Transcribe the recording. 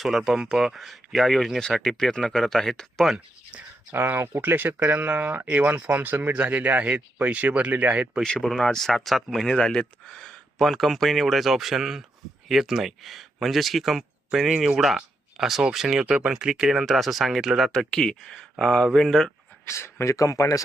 Solar pump या योजनेसाठी प्रयत्न करत आहेत. पण कुठल्या शेतकऱ्यांना A1 form submit झालेले आहेत, पैसे भरलेले आहेत, पैसे भरून आज 7-7 महिने झालेत, पण कंपनी निवडायचा ऑप्शन येत नाही. म्हणजेच की कंपनी निवडा असं ऑप्शन येतो आहे, पण क्लिक केल्यानंतर असं सांगितलं जातं की वेंडर म्हणजे कंपन्या.